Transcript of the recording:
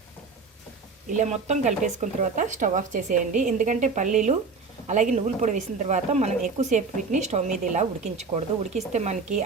ఇలా మొత్తం కలిపేసుకున్న తర్వాత స్టవ్ ఆఫ్ చేసేయండి. ఎందుకంటే పల్లీలు అలాగే నువ్వుల పొడి వేసిన తర్వాత మనం ఎక్కువసేపు వీటిని స్టవ్ మీద ఇలా ఉడికించకూడదు. ఉడికిస్తే మనకి